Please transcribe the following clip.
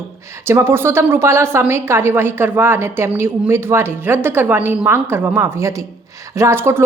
જેમાં પુરુષોત્તમ રૂપાલા સામે કાર્યવાહી કરવા અને તેમની ઉમેદવારી રદ કરવાની માંગ કરવામાં આવી હતી. રાજકોટ.